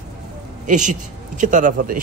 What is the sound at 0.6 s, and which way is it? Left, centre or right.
Speech, right.